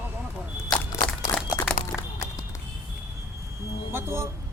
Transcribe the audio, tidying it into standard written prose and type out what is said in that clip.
ಕೋರೋಣ. ಮತ್ತು.